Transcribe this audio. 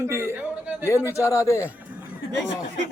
ಏನು ವಿಚಾರ ಅದೇ.